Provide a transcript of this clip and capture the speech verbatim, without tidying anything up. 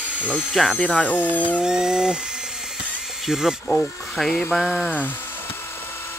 ឥឡូវចាក់ទៀតហើយអូជ្រឹប OK បាទ។